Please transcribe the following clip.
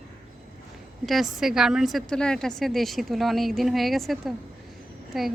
এটা হচ্ছে গার্মেন্টসের তুলা, এটা হচ্ছে দেশি তুলা, অনেক দিন হয়ে গেছে তো, তাই।